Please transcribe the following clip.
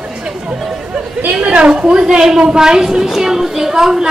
W tym roku zajmowaliśmy się muzyką w